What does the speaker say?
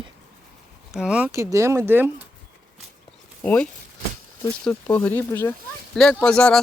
Так, ідемо, ідемо. Ой, хтось тут погріб вже. Лек позараз.